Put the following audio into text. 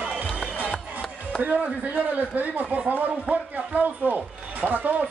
Señoras y señores, les pedimos por favor un fuerte aplauso para todos.